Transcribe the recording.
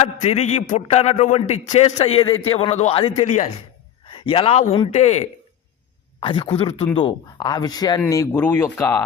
తిరిగి పుట్టనటువంటి చేష్ట ఏదైతే ఉన్నదో అది తెలియాలి. ఎలా ఉంటే అది కుదురుతుందో ఆ విషయాన్ని గురువు యొక్క.